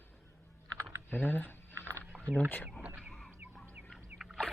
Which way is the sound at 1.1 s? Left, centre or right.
Left.